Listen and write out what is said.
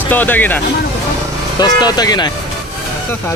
स्वस्त होतं की नाही? स्वस्त होतं की नाही?